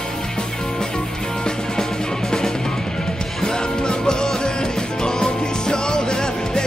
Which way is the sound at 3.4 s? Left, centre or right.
Left.